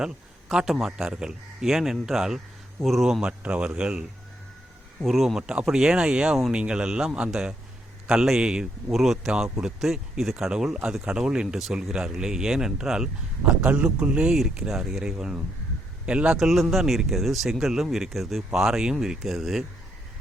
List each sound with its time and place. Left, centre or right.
0.0 s speech: centre
3.2 s speech: centre
4.9 s speech: centre
5.4 s speech: centre
13.5 s speech: right
16.4 s speech: centre